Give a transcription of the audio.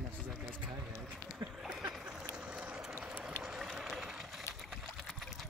Much as that guy's kayak.